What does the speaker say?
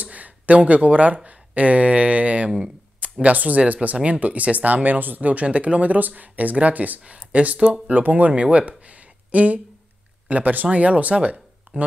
tengo que cobrar gastos de desplazamiento, y si está a menos de 80 kilómetros es gratis. Esto lo pongo en mi web y la persona ya lo sabe. No.